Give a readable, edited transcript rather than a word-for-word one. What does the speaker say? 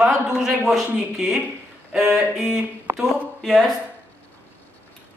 Dwa duże głośniki i tu jest.